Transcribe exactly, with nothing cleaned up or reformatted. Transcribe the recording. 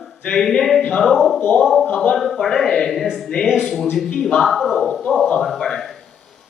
જઈને ઠરો તો ખબર પડે ને સ્નેહ સૂઝથી વાપરો તો ખબર પડે.